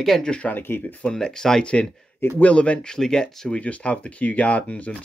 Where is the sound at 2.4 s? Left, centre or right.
Left.